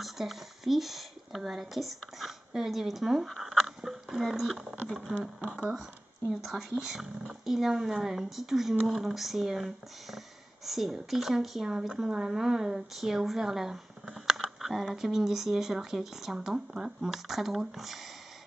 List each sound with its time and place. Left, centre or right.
0.0 s speech: centre
5.4 s speech: centre
6.4 s speech: centre